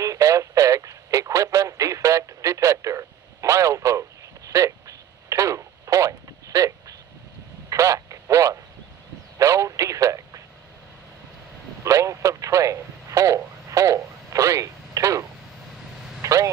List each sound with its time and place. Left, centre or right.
0.0 s radio: right
4.5 s telephone: right
9.4 s radio: right
11.8 s radio: right
16.2 s vehicle: right